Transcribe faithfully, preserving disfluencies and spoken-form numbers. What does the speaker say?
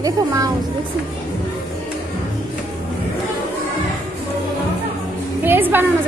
দেখো মাউস, দেখছি ফেস বানানো।